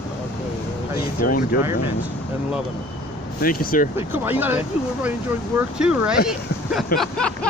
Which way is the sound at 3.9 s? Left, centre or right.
Centre.